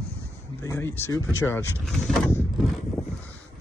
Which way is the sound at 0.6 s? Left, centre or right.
Centre.